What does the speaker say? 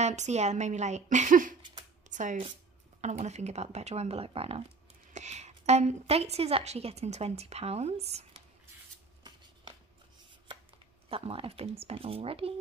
So yeah, it made me late. So I don't want to think about the petrol envelope right now. Dates is actually getting £20. That might have been spent already.